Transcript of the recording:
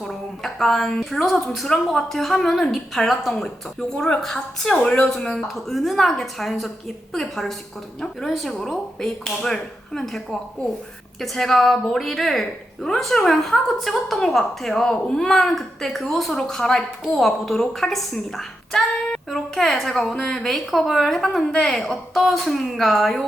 약간 블러셔 좀 덜한 것 같아요 하면은 립 발랐던 거 있죠? 요거를 같이 올려주면 더 은은하게 자연스럽게 예쁘게 바를 수 있거든요. 이런 식으로 메이크업을 하면 될 것 같고, 제가 머리를 이런 식으로 그냥 하고 찍었던 것 같아요. 옷만 그때 그 옷으로 갈아입고 와보도록 하겠습니다. 짠! 이렇게 제가 오늘 메이크업을 해봤는데 어떠신가요?